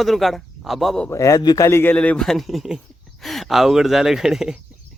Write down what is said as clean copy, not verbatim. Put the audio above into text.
मधून काढा. आबा बाबा, ह्यात बी खाली गेलेलं आहे पाणी. अवघड झालं कडे.